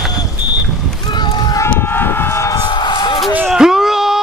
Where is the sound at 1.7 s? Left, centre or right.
Left.